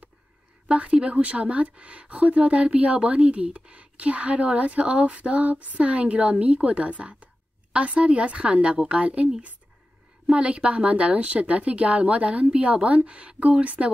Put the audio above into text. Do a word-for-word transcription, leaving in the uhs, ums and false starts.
وقتی به هوش آمد خود را در بیابانی دید که حرارت آفتاب سنگ را می گدازد. اثری از خندق و قلعه نیست. ملک بهمن در آن شدت گرما در آن بیابان گرسنه.